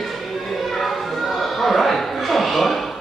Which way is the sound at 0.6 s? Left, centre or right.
Centre.